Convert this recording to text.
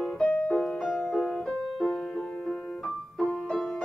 (no speech)